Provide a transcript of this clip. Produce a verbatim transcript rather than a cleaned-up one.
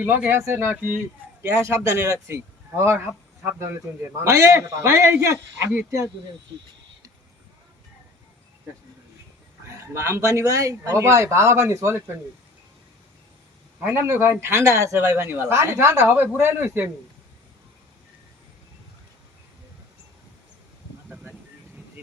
লগে আছে নাকি? টেহা সাবধানে রাখছি। হ্যাঁ, সাবধানে শুনছে। ভাই এ, ভাই এই যে আমি টেহা ধরে আছি। আম পানি ভাই। ও ভাই, ভালো পানি, সলিড পানি। ভাই নাম নেই ভাই। ঠান্ডা আছে ভাই, পানি ভালো। পানি ঠান্ডা হবে, পুরাই লইছি আমি।